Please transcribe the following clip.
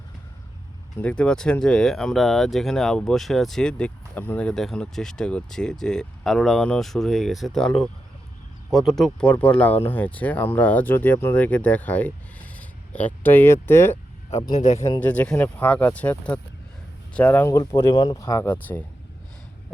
দেখতে পাচ্ছেন যে আমরা যেখানে বসে আছি, আপনাদেরকে দেখানোর চেষ্টা করছি যে আলু লাগানো শুরু হয়ে গেছে। তো আলু কতটুক পর পর লাগানো হয়েছে আমরা যদি আপনাদেরকে দেখাই, একটা ইয়েতে আপনি দেখেন যে যেখানে ফাঁক আছে, অর্থাৎ 4 আঙ্গুল পরিমাণ ফাঁক আছে।